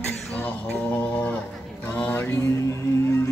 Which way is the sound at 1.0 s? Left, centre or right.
Centre.